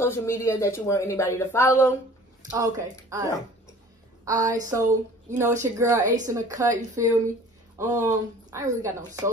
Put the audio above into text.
Social media that you want anybody to follow. Okay. All right. All right, so, you know, it's your girl Ace in the Cut, you feel me? I ain't really got no social.